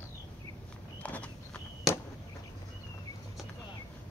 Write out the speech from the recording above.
65.